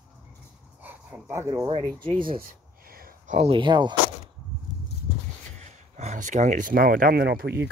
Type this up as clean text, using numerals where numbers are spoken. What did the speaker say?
I'm buggered already, Jesus. Holy hell. Oh, let's go and get this mower done, then I'll put you